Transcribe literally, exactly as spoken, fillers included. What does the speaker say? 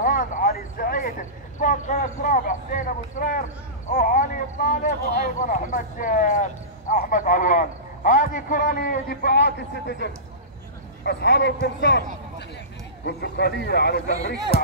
علي سعيد، باقي الاشراف حسين أبو شرير وعلي طالب وأيضا أحمد أحمد علوان. هذه كرة لدفاعات السيتيزن أصحاب القمصان برتقاليه على زهريه.